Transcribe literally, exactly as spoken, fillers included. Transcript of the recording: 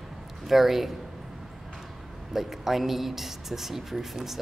Very, like, I need to see proof and stuff.